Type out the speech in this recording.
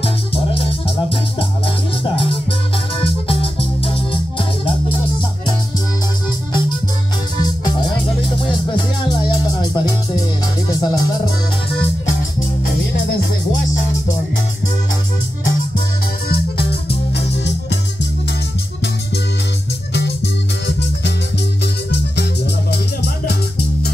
Órale, a la pista, a la pista. Bailando y gozando. Allá un saludito muy especial allá para mi pariente Felipe Salazar, que viene desde Washington. Y a la familia Manda.